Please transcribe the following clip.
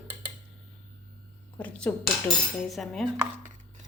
കുറച്ച് ഉപ്പിട്ട് കൊടുക്കുക ഈ സമയം.